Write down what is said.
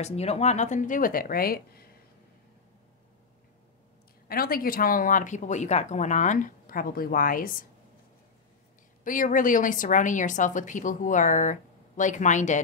And you don't want nothing to do with it, right? I don't think you're telling a lot of people what you got going on. Probably wise. But you're really only surrounding yourself with people who are like-minded.